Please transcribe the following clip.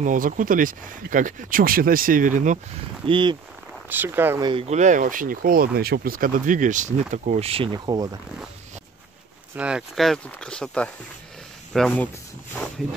Закутались, как чукчи на севере, ну и шикарно гуляем, вообще не холодно, еще плюс когда двигаешься, нет такого ощущения холода. А, какая тут красота. Прям вот.